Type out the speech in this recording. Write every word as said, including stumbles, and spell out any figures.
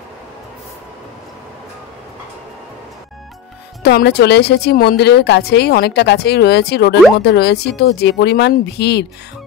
তো আমরা চলে এসেছি মন্দিরের কাছেই, অনেকটা কাছেই রয়েছি, রোডের মধ্যে রয়েছি। তো যে পরিমাণ ভিড়।